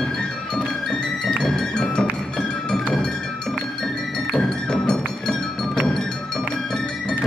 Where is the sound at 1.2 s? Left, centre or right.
Centre.